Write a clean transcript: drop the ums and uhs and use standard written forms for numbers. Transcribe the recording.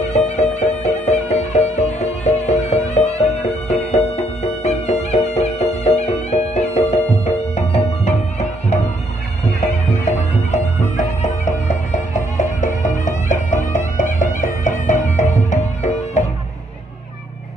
(no speech)